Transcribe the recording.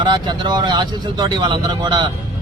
చంద్రబాబు ఆశీస్సులతోటి వాళ్ళందరూ కూడా.